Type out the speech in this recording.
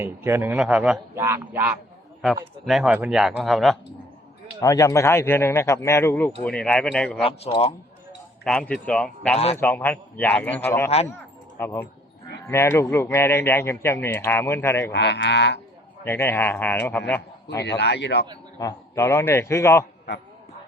อีกเทื่อหนึ่งเนาะครับเนาะ อยากอยาก ครับนายหอยเพิ่นอยากเนาะครับเนาะเอาย้ำมาขายอีกเทื่อหนึ่งนะครับแม่ลูกลูกผู้นี่หลายปานใดครับ 32 32 32,000อยากนะครับเนาะ 2,000 ครับผม แม่ลูกลูกแม่แดงแดงๆเข้มๆนี่50,000เท่าไรครับ หาหา อยากได้หาหาเนาะครับเนาะ คุยได้หลายอยู่ดอก อ่ะต่อรองได้คือเก่า ครับ